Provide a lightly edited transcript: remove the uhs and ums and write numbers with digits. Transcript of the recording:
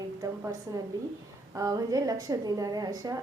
एकदम पर्सनली म्हणजे लक्ष देणाऱ्या अशा.